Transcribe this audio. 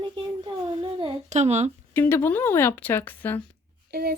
Gelince oynarız. Tamam. Şimdi bunu mu yapacaksın? Evet.